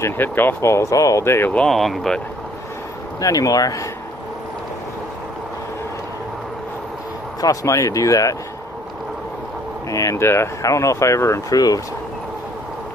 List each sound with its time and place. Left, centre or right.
0.0 s speech: left
1.2 s speech: left
1.7 s speech: centre
3.2 s speech: left
7.4 s speech: left
9.8 s speech: left
11.5 s speech: left